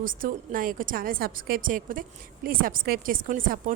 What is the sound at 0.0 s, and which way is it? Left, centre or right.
A woman's voice, right.